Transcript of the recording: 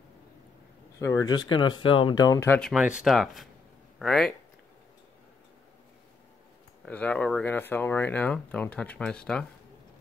So we're just gonna film Don't Touch My Stuff, right? Is that what we're gonna film right now? Don't touch my stuff?